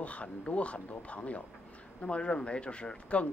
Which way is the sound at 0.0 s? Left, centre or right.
Left.